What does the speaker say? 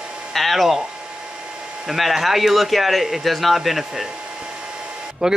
At all. No matter how you look at it, it does not benefit it. Look at